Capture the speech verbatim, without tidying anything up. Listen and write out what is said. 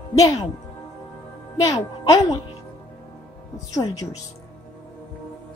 Now! Now! I don't want strangers.